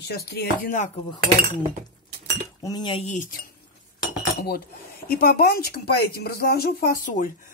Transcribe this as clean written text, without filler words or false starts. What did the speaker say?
Сейчас три одинаковых возьму. У меня есть. Вот. И по баночкам по этим разложу фасоль.